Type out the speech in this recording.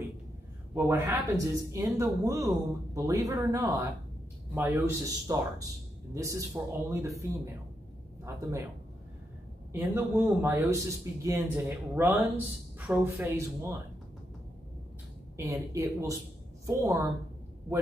Well, what happens is in the womb, believe it or not, meiosis starts. And this is for only the female, not the male. In the womb, meiosis begins and it runs prophase 1. And it will form what